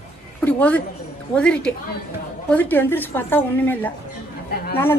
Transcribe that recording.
இப்படி உதறிட்டேன். உதறிட்டு எந்திரிச்சு பார்த்தா ஒன்றுமே இல்லை. நான்.